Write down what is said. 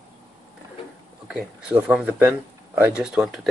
Okay, so from the pen I just want to